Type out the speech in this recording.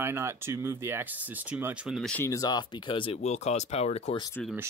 Try not to move the axes too much when the machine is off because it will cause power to course through the machine.